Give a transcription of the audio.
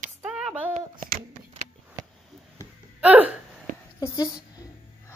Starbucks. Ugh. Is this?